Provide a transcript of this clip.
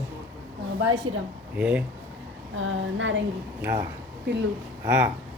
बाळशीराम. हे? नारंगी. हां. पिल्लू. हां.